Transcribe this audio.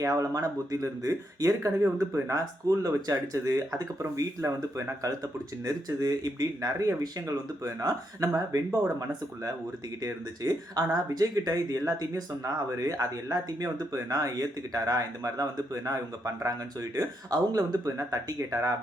கேவலமான புத்தியிலிருந்து ஏற்கனவே வந்து இப்போ ஸ்கூல்ல வச்சு அடிச்சது, அதுக்கப்புறம் வீட்டில் வந்து இப்போ கழுத்தை பிடிச்சி நெரிச்சது, இப்படி நிறைய விஷயங்கள் வந்து இப்போ நம்ம வெண்பாவோட மனசுக்குள்ள உறுத்திக்கிட்டே இருந்துச்சு. ஆனா விஜய் கிட்ட இது எல்லாத்தையுமே சொன்னா அவரு அது எல்லாத்தையுமே வந்து இப்போ ஏத்துக்கிட்டாரா, இந்த மாதிரி தான் வந்து இப்போ இவங்க பண்றாங்கன்னு சொல்லிட்டு அவங்கள வந்து இப்போ தட்டி கேட்டாரா?